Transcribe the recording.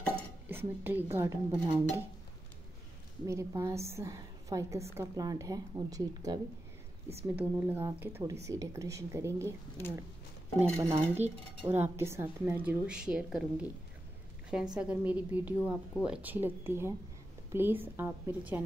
इसमें tree garden बनाऊंगी। मेरे पास फाइकस का प्लांट है और जेड का भी, इसमें दोनों लगा के थोड़ी सी डेकोरेशन करेंगे और मैं बनाऊंगी और आपके साथ मैं ज़रूर शेयर करूंगी। फ्रेंड्स, अगर मेरी वीडियो आपको अच्छी लगती है तो प्लीज़ आप मेरे चैनल।